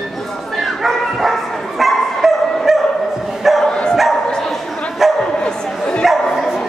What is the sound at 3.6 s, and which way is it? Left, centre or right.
Dog, centre.